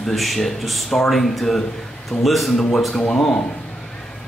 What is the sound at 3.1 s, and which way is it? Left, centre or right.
Speech, left.